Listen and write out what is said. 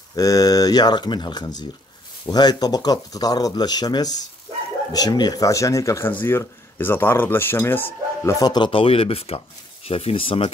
يعرق منها الخنزير، وهاي الطبقات بتتعرض للشمس مش منيح، فعشان هيك الخنزير إذا تعرض للشمس لفترة طويلة بفكع. شايفين السمك؟